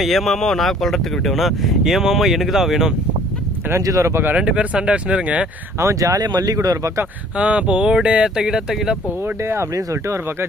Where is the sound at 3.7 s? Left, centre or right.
Right.